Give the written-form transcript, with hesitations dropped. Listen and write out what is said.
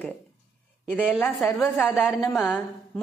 இதையெல்லாம் சர்வசாதாரணமா.